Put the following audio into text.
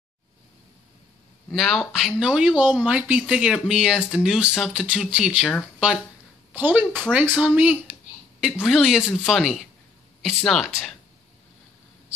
Now, I know you all might be thinking of me as the new substitute teacher, but pulling pranks on me, it really isn't funny. It's not.